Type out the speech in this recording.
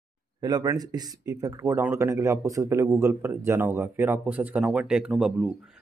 Hello friends, इस effect को download करने के लिए आपको सबसे पहले गूगल पर जाना होगा, फिर आपको सर्च करना होगा टेक्नो बबलू।